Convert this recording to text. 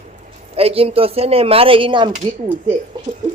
એ game તો છે ને મારે ઇનામ જીતવું છે.